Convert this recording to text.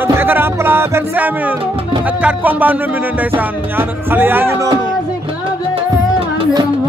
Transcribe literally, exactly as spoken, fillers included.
Écran plat vingt-cinq mille ak quatre combats nominés ndeysaan, ñaar xale yaa ngi noonu.